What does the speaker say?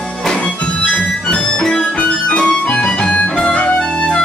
(no speech)